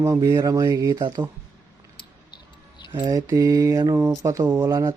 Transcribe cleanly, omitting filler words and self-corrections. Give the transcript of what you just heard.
Bihira makikita to. Eh, ano pa to, wala na.